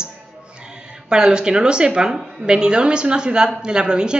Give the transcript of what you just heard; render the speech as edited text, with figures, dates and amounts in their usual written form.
Para los que no lo sepan, Benidorm es una ciudad de la provincia.